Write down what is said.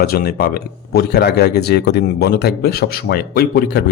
জন্য পাবে। পরীক্ষার আগে আগে যে কদিন বন্ধ থাকবে সব সময় ওই পরীক্ষার।